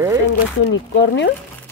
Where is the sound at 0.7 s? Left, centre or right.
Left.